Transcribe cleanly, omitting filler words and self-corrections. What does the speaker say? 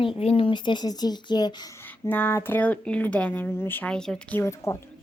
Він умістився тільки на три людини. Він вміщається, отакий от кот.